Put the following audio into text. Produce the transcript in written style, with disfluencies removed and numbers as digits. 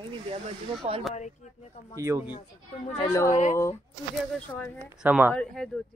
नहीं दिया, बट वो कॉल मारे कि इतने कम मार्क्स योगी। तो मुझे हेलो। तुझे अगर शौर है समा। और है दो।